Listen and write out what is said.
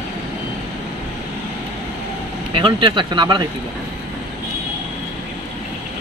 এখন টেস্ট লাগছে না, আবার খাইতে।